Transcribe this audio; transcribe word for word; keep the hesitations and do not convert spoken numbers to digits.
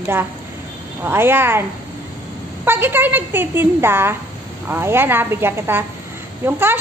O, ayan. Pag ikaw'y nagtitinda, o, ayan ha, bigyan kita. Yung cash.